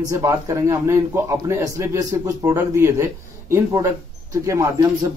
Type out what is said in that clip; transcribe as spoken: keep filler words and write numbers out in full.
इनसे बात करेंगे। हमने इनको अपने एस के कुछ प्रोडक्ट दिए थे, इन प्रोडक्ट के माध्यम से।